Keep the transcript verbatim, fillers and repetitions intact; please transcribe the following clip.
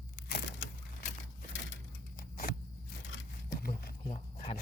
เบิ่งพี่น้องขัน